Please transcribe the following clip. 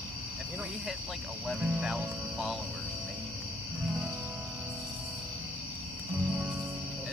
If we hit like 11,000 followers, maybe.